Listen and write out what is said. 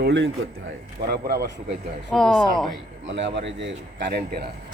Rolling করতে হয়, করার পর আবার শুকাইতে হয়, শুধু সানরাই মানে আবার এই যে কারেন্টে না।